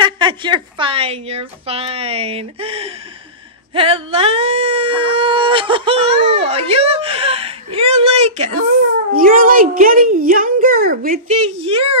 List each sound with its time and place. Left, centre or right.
0.0 s a child's voice: centre